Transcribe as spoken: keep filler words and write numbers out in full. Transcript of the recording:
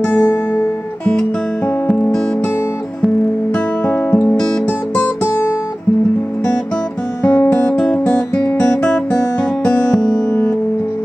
(no speech)